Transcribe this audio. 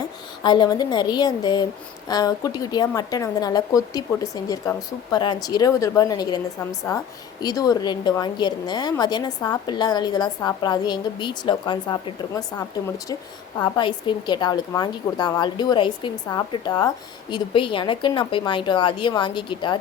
அதில் வந்து நிறைய அந்த குட்டி குட்டியாக மட்டனை வந்து நல்லா கொத்தி போட்டு செஞ்சுருக்காங்க. சூப்பராக இருந்துச்சு. 20 ரூபான்னு நினைக்கிறேன் இந்த சம்சா. இது ஒரு 2 வாங்கியிருந்தேன். மத்தியானம் சாப்பிடல, அதனால் இதெல்லாம் சாப்பிடலாம். அது எங்கள் பீச்சில் உட்காந்து சாப்பிட்டுட்டு இருக்கோம். சாப்பிட்டு முடிச்சுட்டு பாப்பா ஐஸ்கிரீம் கேட்டால் அவளுக்கு வாங்கி கொடுத்தான். அவள் ஆல்ரெடி ஒரு ஐஸ்கிரீம் சாப்பிட்டுட்டா. இது போய் எனக்குன்னு நான் போய் வாங்கிட்டு வந்தேன், அதையும் வாங்கிக்கிட்டா.